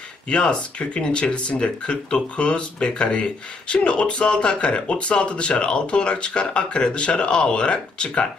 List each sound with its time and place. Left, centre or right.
0.3 s speech: left